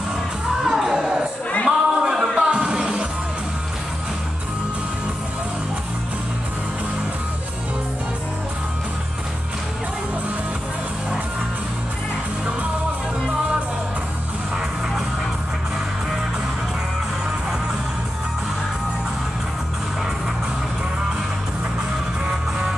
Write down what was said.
Come on, everybody. Come on, everybody.